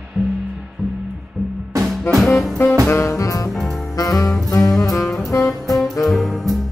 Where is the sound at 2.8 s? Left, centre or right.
Left.